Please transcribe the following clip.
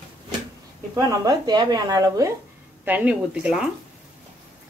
இப்போ நம்ம தேவையான அளவு தண்ணி ஊற்றிக்கலாம்.